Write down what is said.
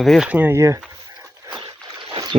Вишня є.